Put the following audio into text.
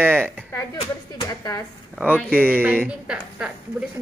Tajuk mesti di atas. Okey. Yang ini binding tak boleh.